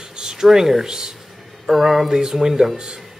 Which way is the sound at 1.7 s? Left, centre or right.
Centre.